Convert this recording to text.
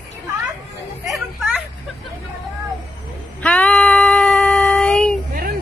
Meron pa? Hi! Meron.